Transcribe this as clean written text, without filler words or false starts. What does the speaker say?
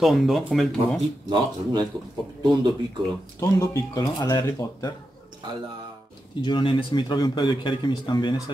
Tondo, come il tuo? No, sono un po' tondo piccolo. Tondo piccolo, alla Harry Potter. Alla... Ti giuro, Nene, se mi trovi un paio di occhiali che mi stanno bene,